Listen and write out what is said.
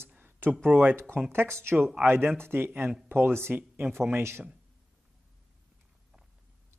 To provide contextual identity and policy information.